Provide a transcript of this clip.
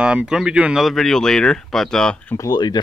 I'm going to be doing another video later, but completely different.